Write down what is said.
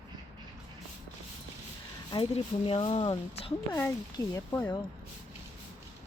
아이들이 보면 정말 이렇게 예뻐요.